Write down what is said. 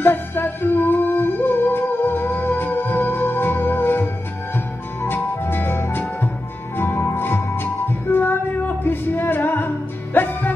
Desde tu labio quisiera.